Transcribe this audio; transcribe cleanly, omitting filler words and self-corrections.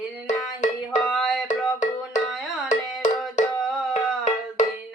নাহি হয় প্রভু নয়নের জল। দিন।